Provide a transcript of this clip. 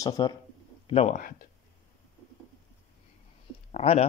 0 ل1 على.